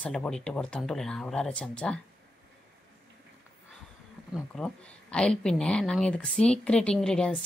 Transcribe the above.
ಮಸಾಲೆ ಪೊಡಿ ಇಟ್ಟು ಕೊಡ್ತುಂಟು ನಾವು ഒരു ಅರೆ ಚಮಚ ನೋಕ್ರು. ಅಯಿಲ್ ಪಿನ್ನೆ ನಂಗೆ ಇದಕ್ಕೆ ಸೀಕ್ರೆಟ್ ಇಂಗ್ರೀಡಿಯೆಂಟ್ಸ್.